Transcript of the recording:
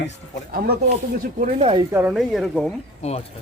আমরা তো অত কিছু করি না, এই কারণেই এরকম। ও আচ্ছা।